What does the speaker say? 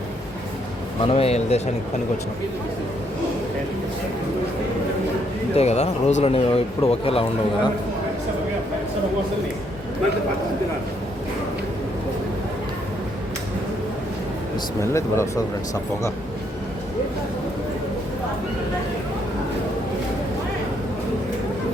మనమే వీళ్ళ దేశానికి పనికి వచ్చినాం అంతే కదా. రోజులు అనేవి ఎప్పుడు ఒకేలా ఉండవు కదా. స్మెల్ అయితే భలే వస్తుంది ఫ్రెండ్స్, ఆ పొగ.